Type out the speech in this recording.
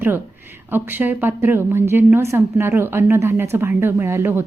अक्षय पात्र म्हणजे न संपणारं अन्नधान्याचं भांडं मिळालं होतं.